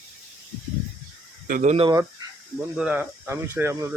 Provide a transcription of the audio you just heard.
তো ধন্যবাদ বন্ধুরা, আমি সেই আপনাদের।